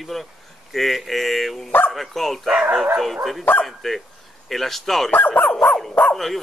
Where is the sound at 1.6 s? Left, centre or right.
Left.